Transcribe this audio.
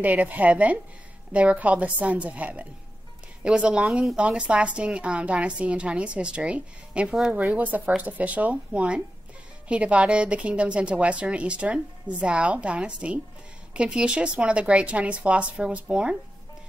Mandate of heaven. They were called the Sons of Heaven. It was the longest lasting dynasty in Chinese history. Emperor Wu was the first official one. He divided the kingdoms into Western and Eastern Zhou dynasty. Confucius, one of the great Chinese philosophers, was born.